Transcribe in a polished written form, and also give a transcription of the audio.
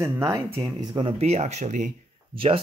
19 is going to be actually just